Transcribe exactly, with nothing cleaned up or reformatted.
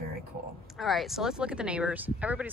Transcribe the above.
Very cool. All right, so let's look at the neighbors. Everybody's